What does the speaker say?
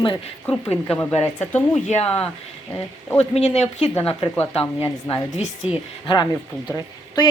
Крупинками береться. Тому я, от мені необхідно, наприклад, там, я не знаю, 200 грамів пудри, то я